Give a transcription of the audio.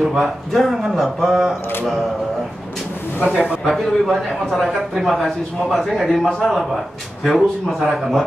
Pak. Janganlah Pak, alah. Bukan saya, Pak. Tapi lebih banyak masyarakat terima kasih semua Pak. Saya nggak jadi masalah Pak. Saya urusin masyarakat Pak.